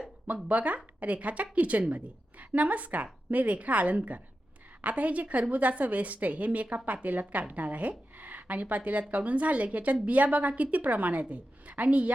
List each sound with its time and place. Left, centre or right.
0.4 s a woman's voice: right